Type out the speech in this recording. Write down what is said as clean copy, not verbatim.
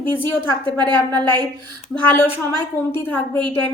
বিজিও থাকতে পারে আপনার লাইফ, ভালো সময় কমতি থাকবে এই টাইমে।